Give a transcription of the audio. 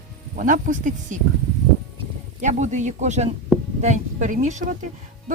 Вона пустить сік. Я буду її кожен день перемішувати.